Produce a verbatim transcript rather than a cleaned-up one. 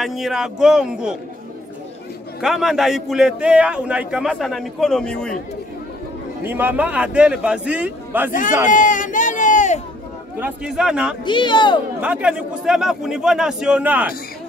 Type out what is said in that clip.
Nyiragongo. Kama ndaikuletea unaikamata na mikono miwili. Ni mama Adele Bazi Bazizane. Tunasikizana? Ndio. Make ni kusema ku niveau national.